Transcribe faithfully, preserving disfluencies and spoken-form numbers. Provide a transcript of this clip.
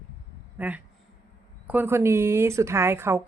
นะ คนคนนี้สุดท้ายเขา